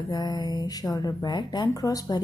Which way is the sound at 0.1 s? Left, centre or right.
Centre.